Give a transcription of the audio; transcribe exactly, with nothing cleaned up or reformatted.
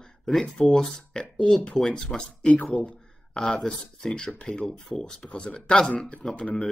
The net force at all points must equal uh, this centripetal force, because if it doesn't, it's not going to move.